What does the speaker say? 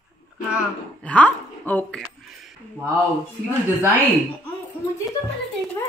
हाँ हाँ, okay. Wow, see the design. मुझे तो पहले देखना।